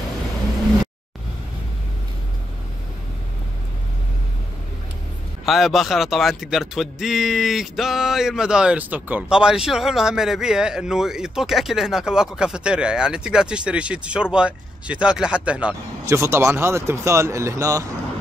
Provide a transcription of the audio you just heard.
هاي باخرة طبعا تقدر توديك داير مداير ستوكهولم. طبعا الشيء الحلو هم بيه انه يعطوك اكل هناك واكو كافيتيريا، يعني تقدر تشتري شيء تشربه، شيء تاكله حتى هناك. شوفوا طبعا هذا التمثال اللي هنا.